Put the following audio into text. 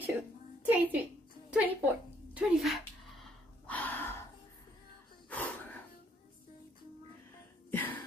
2, 23, 24, 25.